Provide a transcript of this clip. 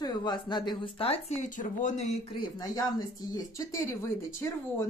Вас на дегустацію червоної ікри. В наявності є 4 види червоної.